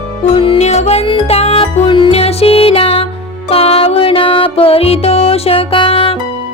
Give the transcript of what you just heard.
पुण्यवंता पुण्यशीला पावना परितोषका.